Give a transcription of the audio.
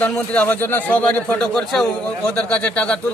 প্রধানমন্ত্রী আবাস যোজনা সবারই ফটো করছে, ওদের কাছে টাকা তুল।